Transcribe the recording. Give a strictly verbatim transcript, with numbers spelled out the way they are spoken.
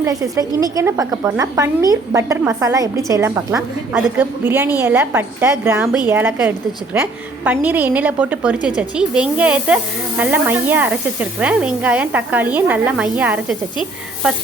Sister, இன்றைக்கி என்ன பார்க்க போகிறோம்னா பன்னீர் பட்டர் மசாலா எப்படி செய்யலாம் பார்க்கலாம். அதுக்கு பிரியாணி இலை, பட்டை, கிராம்பு, ஏலக்காய் எடுத்து வச்சுக்கிறேன். பன்னீரை எண்ணெயில் போட்டு பொரிச்சு வச்சாச்சு. வெங்காயத்தை நல்லா மையாக அரைச்சி வச்சுருக்கிறேன். வெங்காயம் தக்காளியும் நல்லா மையாக அரைச்சி வச்சாச்சு. ஃபஸ்ட்.